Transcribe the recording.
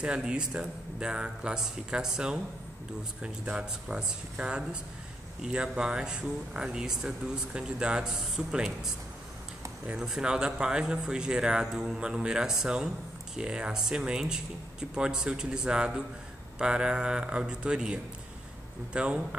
É a lista da classificação dos candidatos classificados e abaixo a lista dos candidatos suplentes. No final da página foi gerado uma numeração, que é a semantic, que pode ser utilizado para auditoria. Então,